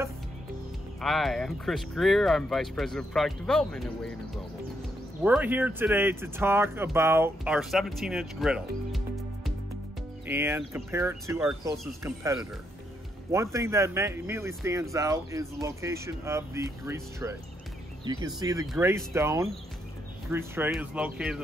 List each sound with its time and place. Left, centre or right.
1.0 s speech: centre
5.2 s speech: centre